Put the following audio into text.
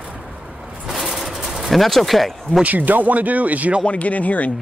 And that's okay. What you don't want to do is you don't want to get in here and